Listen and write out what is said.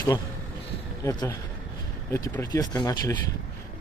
Что эти протесты начались.